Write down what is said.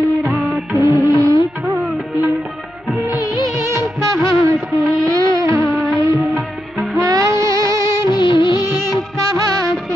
रातें छोटी, नींद कहाँ से आए, हाय नींद कहाँ से।